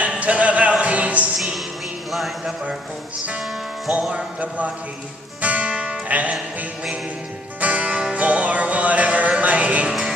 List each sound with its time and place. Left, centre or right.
0.0 s music: right
2.0 s speech: centre
4.4 s speech: right
5.4 s music: right
7.6 s music: right